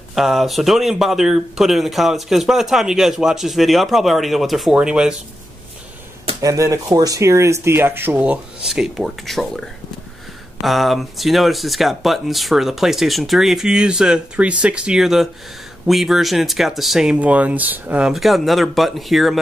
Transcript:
So don't even bother putting it in the comments, because by the time you guys watch this video, I probably already know what they're for anyways. And then, of course, here is the actual skateboard controller. So you notice it's got buttons for the PlayStation 3. If you use the 360 or the Wii version, it's got the same ones. It's got another button here. I'm